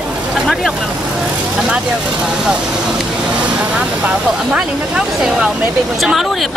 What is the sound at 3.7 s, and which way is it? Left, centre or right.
Speech, centre.